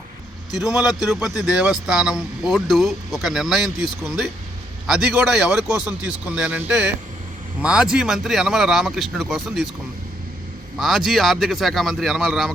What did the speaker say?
తిరుమల తిరుపతి దేవస్థానం board ఒక నిర్ణయం తీసుకుంది. అది కూడా ఎవరి కోసం తీసుకుంది అని అంటే మాజీ మంత్రి యనమల రామకృష్ణుడి కోసం తీసుకుంది. మాజీ ఆర్థిక శాఖ మంత్రి యనమల.